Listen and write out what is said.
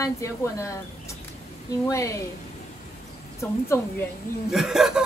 但结果呢，因为种种原因。